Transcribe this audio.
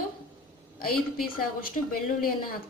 5 piece ಆಗುವಷ್ಟು ಬೆಳ್ಳುಳ್ಳಿಯನ್ನು ಹಾಕ್ತಾ.